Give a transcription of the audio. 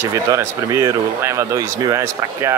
Vitórias primeiro, leva R$ 2.000 pra cá.